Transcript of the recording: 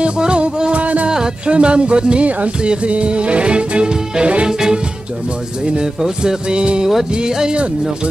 قروب እዋናት ሕማም ጎድኒ ኣምፂኺ ደሞዝ ዘይንፈውስኺ ወዲ ኣየነኹ።